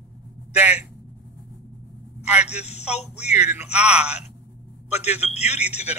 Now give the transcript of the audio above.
that are just so weird and odd, but there's a beauty to that.